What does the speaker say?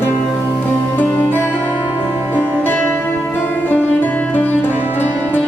(no speech)